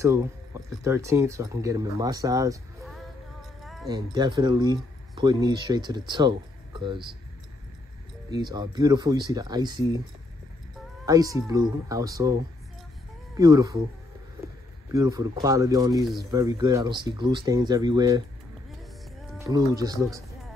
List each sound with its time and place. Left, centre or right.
0.8 s speech: centre
3.8 s speech: centre
8.3 s speech: centre
11.1 s speech: centre
13.4 s speech: centre
14.9 s speech: centre
19.3 s speech: centre